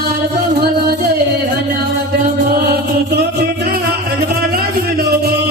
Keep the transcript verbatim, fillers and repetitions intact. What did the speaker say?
કમલ દે અનાટમો. તું તો પિતા અજમલજીનો.